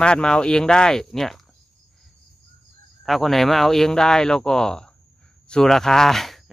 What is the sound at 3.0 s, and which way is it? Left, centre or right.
Speech, centre.